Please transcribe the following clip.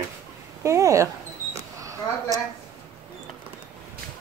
Yeah. God bless.